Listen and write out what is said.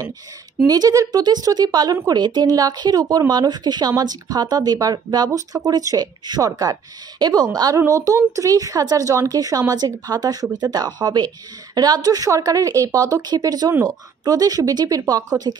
নিজেদের প্রতিশ্রুতি পালন করে 3 লাখের উপর মানুষকে সামাজিক ভাতা দেবার ব্যবস্থা করেছে সরকার এবং আরও নতুন 30,000 জনকে সামাজিক ভাতা সুবিধা দেওয়া হবে। রাজ্য সরকারের এই পদক্ষেপের জন্য প্রদেশ বিজেপির পক্ষ থেকে।